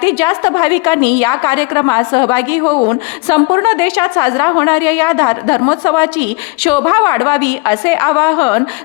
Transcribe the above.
जास्त भाविकांनी या कार्यक्रमात सहभागी होऊन संपूर्ण देशात साजरा होणाऱ्या या धर्मोत्सवाची शोभा वाढवावी, असे आवाहन.